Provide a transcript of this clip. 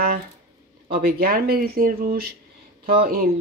آب گرم بریزین روش تا این.